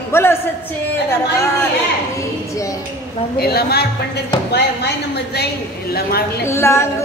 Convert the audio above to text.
बोलो सच्चे दरबार की जय। एला मार पंडित जी बाय my न मत जाई एला मार ले।